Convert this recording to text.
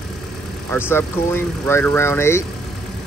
Our subcooling right around 8.